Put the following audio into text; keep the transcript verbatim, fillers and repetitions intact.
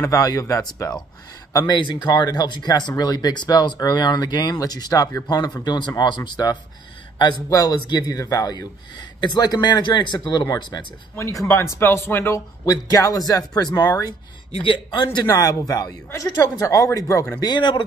Value of that spell. Amazing card. It helps you cast some really big spells early on in the game, lets you stop your opponent from doing some awesome stuff, as well as give you the value. It's like a Mana Drain, except a little more expensive. When you combine Spell Swindle with Galazeth Prismari, you get undeniable value. Treasure tokens are already broken, and being able to